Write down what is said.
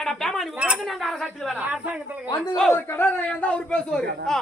பேமானி, உனக்கு நாங்க அரசாட்சியில வேலை. வந்து ஒரு கடை தான் அவர் பேசுவாரு.